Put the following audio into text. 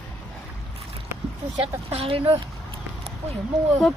Tsuas siab tag tag li na. Ua yuav muaj.